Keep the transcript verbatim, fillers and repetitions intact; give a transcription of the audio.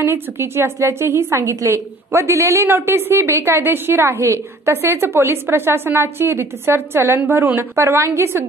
चुकीची असल्याचेही सांगितले व दिलेली नोटीस ही बेकायदेशीर आहे. तसेच पोलीस प्रशासनाची रितसर चलन भरून परवानगी.